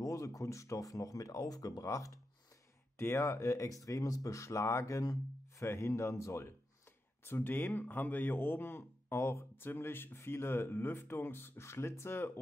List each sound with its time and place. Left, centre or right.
0.0 s speech: left
7.2 s speech: left